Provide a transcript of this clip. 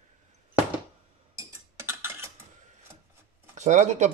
Sarà tutto.